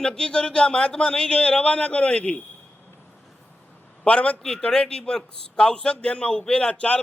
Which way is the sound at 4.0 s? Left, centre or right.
Left.